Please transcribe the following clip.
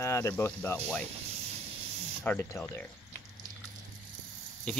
They're both about white. Hard to tell there. If